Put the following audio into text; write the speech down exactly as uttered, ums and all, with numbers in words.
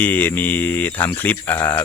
ที่มีทำคลิปอ่า